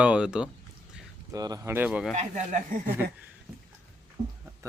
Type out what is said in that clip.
होतो. तर हडे बघा. आता.